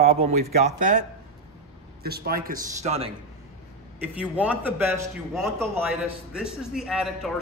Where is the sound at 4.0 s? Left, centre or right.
Centre.